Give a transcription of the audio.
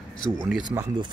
So, und jetzt machen wir